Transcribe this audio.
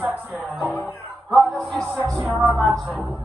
Sexy. Right, let's get sexy and romantic.